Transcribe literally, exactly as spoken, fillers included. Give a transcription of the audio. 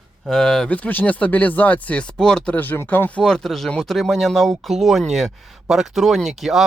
Е, Відключення стабілізації, спорт режим, комфорт режим, утримання на уклоні, парктроніки.